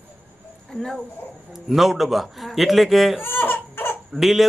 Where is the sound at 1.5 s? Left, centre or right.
Centre.